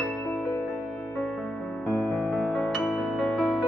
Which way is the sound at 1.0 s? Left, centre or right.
Left.